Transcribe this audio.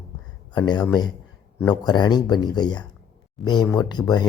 અને અમે નોકરાણી બની ગયા. બે મોટી બહેનો.